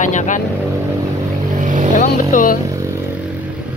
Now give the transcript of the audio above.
Tanyakan, memang betul.